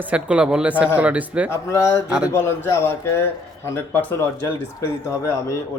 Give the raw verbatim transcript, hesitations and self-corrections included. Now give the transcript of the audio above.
Set করা বললে set করা ডিসপ্লে। আপনারা যদি বলেন যে আমাকে hundred percent original display দিতে হবে, আমি।